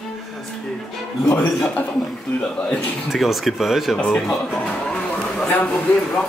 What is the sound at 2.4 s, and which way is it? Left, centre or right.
Speech, left.